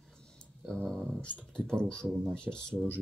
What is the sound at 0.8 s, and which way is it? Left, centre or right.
Speech, centre.